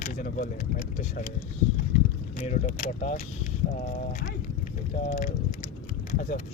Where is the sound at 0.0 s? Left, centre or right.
Left.